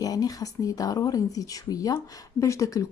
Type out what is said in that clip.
يعني خاصني ضروري نزيد شوية باش داك.